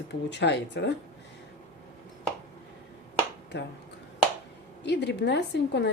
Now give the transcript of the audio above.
Получається, да? Так. І дрібнесенько.